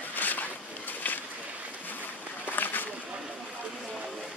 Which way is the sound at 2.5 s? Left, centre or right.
Left.